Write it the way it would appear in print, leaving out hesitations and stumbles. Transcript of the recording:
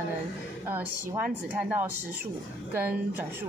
可能喜欢只看到时数跟转数。